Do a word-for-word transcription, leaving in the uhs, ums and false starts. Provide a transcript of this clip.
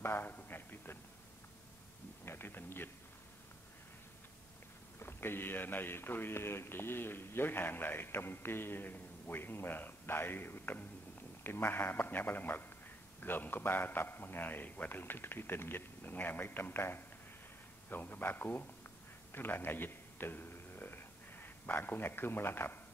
Ba của Ngài Trí Tịnh, Ngài Trí Tịnh dịch. Kỳ này tôi chỉ giới hạn lại trong cái quyển mà đại trong cái Maha Bát Nhã Ba La Mật, gồm có ba tập mà Ngài Hòa Thượng Thích Trí Tịnh dịch ngàn mấy trăm trang, gồm có ba cuốn, tức là Ngài dịch từ bản của Ngài Cưu Ma La Thập.